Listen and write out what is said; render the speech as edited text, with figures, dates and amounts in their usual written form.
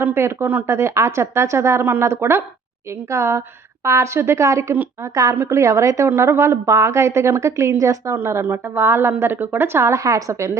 పేరుకొని ఉంటుంది. ఆ చెత్తా చెదారం అన్నది కూడా ఇంకా పారిశుద్ధ్య కార్మికులు ఎవరైతే ఉన్నారో వాళ్ళు బాగా అయితే కనుక క్లీన్ చేస్తూ ఉన్నారనమాట. వాళ్ళందరికీ కూడా చాలా హ్యాట్స్ ఆఫ్.